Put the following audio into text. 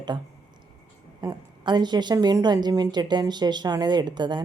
കേട്ടോ. അതിനുശേഷം വീണ്ടും 5 മിനിറ്റ് ഇട്ടതിന് ശേഷമാണ് ഇത് എടുത്തത്.